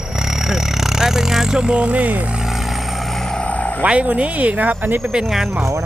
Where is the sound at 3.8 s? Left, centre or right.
Right.